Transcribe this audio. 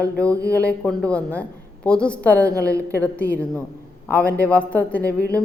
രോഗികളെ കൊണ്ടുവന്ന് പൊതുസ്ഥലങ്ങളിൽ കിടത്തിയിരുന്നു. അവന്റെ വസ്ത്രത്തിന്റെ.